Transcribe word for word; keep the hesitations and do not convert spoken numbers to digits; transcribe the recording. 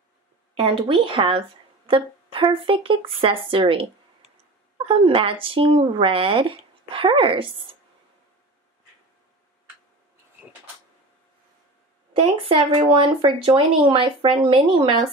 And we have the perfect accessory, a matching red purse. Thanks everyone for joining my friend Minnie Mouse.